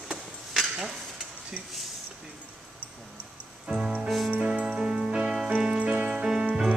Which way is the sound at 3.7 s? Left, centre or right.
Centre.